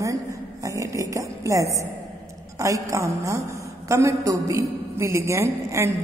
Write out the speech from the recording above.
I take a pledge. I, Kamna, commit to be vigilant and.